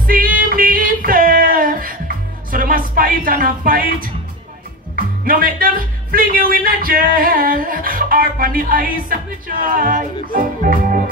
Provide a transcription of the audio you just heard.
See me fail. So they must fight and a fight. No make them fling you in a jail or on the ice of the joy.